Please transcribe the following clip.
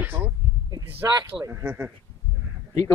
Exactly.